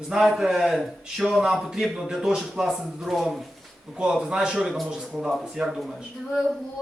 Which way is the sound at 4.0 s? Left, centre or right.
Right.